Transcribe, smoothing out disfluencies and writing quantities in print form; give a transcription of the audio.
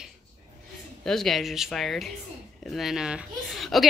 Those guys just fired. And then, okay.